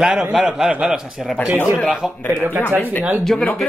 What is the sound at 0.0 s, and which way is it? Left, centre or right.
A man's voice, centre.